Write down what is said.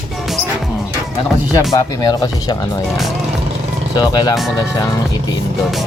Ano kasi siya, Papi, meron kasi siyang ano yan. So, kailangan mo na siyang idiin doon.